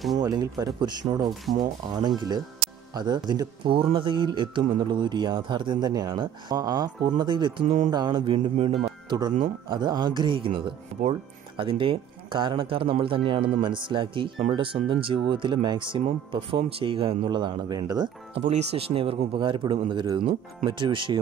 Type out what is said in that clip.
അല്ലെങ്കിൽ പരപുരുഷനോടൊപ്പമോ ആണെങ്കിൽ അത് അതിൻ്റെ പൂർണ്ണതയിൽ എത്തും എന്നുള്ളത് ഒരു യാഥാർത്ഥ്യം തന്നെയാണ്. ആ പൂർണ്ണതയിൽ എത്തുന്നതുകൊണ്ടാണ് വീണ്ടും വീണ്ടും തുടർന്നും അത് ആഗ്രഹിക്കുന്നത്. അപ്പോൾ അതിൻ്റെ കാരണക്കാർ നമ്മൾ തന്നെയാണെന്ന് മനസ്സിലാക്കി നമ്മളുടെ സ്വന്തം ജീവിതത്തിൽ മാക്സിമം പെർഫോം ചെയ്യുക എന്നുള്ളതാണ് വേണ്ടത്. അപ്പോൾ ഈ സെഷൻ ഏവർക്കും ഉപകാരപ്പെടും എന്ന് കരുതുന്നു. മറ്റൊരു വിഷയം.